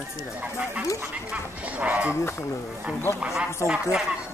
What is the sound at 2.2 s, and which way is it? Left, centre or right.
Speech, left.